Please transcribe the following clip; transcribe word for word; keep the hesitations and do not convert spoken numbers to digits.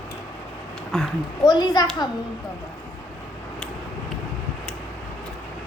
কলিজা খামু বাবা।